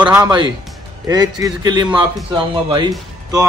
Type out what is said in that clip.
और हाँ भाई, एक चीज के लिए माफी चाहूंगा भाई, तो।